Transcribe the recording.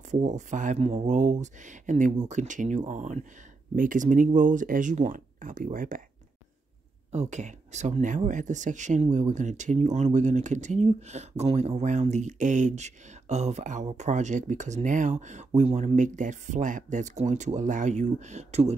4 or 5 more rows, and then we'll continue on. Make as many rows as you want. I'll be right back. Okay, so now we're at the section where we're going to continue on. We're going to continue going around the edge of our project because now we want to make that flap that's going to allow you to